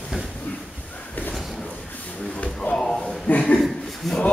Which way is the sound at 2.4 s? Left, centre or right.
Left.